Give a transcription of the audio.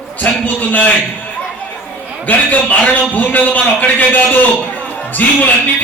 చనిపోతున్నాయి. గనుక మరణం భూమి మీద మన ఒక్కడికే కాదు, జీవులన్నిటి.